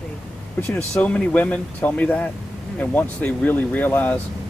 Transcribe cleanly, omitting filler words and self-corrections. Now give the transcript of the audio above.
But you know, so many women tell me that, and once they really realize